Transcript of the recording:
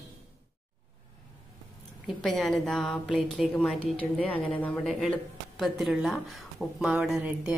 ഇപ്പം ഞാനിതാ പ്ലേറ്റിലേക്ക് മാറ്റിയിട്ടുണ്ട്. അങ്ങനെ നമ്മുടെ എളുപ്പത്തിലുള്ള ഉപ്മാവിടെ റെഡി.